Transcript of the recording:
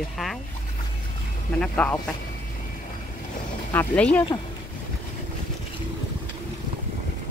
Thái mà nó cột rồi, hợp lý hết rồi.